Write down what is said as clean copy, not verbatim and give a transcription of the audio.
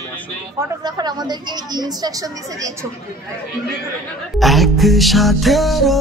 Photographer আমাদেরকে instruction দিছে যে ছবি একসাথে।